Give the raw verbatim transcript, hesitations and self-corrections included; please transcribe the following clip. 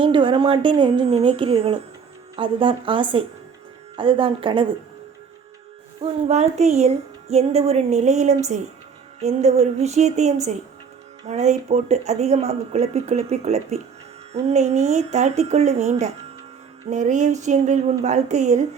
மீண்டு வரமாட்டேன் என்று நினைக்கிறீர்களோ அதுதான் ஆசை, அதுதான் கனவு. உன் வாழ்க்கையில் எந்த ஒரு நிலையிலும் சரி, எந்த ஒரு விஷயத்தையும் சரி, மனதை போட்டு அதிகமாக குழப்பி குழப்பி குழப்பி உன்னை நீயே தாழ்த்தி கொள்ள வேண்டாம். நிறைய விஷயங்கள் உன் வாழ்க்கையில்.